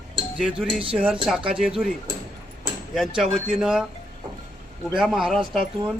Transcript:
जेजुरी शहर शाखा जेजुरी यांच्या वतीनं उभ्या महाराष्ट्रातून.